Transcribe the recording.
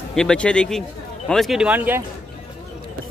ये बच्चे देखी, हम इसकी डिमांड क्या है?